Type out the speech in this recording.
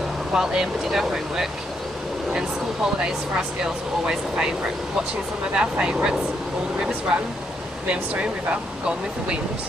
While Amber did her homework. And school holidays for us girls were always a favourite, watching some of our favourites, All the Rivers Run, Memstone River, Gone with the Wind,